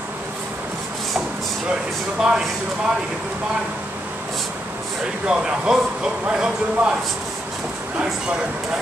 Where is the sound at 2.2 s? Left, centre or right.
Centre.